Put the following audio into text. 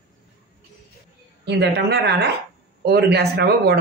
இந்த டம்ளரால் ஒரு கிளாஸ் ரவை போட.